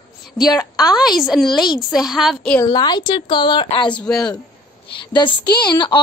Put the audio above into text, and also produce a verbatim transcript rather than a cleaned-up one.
Their eyes and legs have a lighter color as well. The skin.